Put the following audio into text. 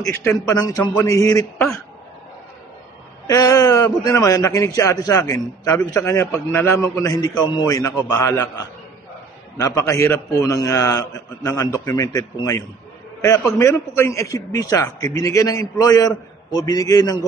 Extend pa ng isang buwan, ihirit pa. Eh, buti naman, nakinig si ate sa akin. Sabi ko sa kanya, pag nalaman ko na hindi ka umuwi, nako, bahala ka. Napakahirap po ng undocumented po ngayon. Kaya pag meron po kayong exit visa, kay binigay ng employer o binigay ng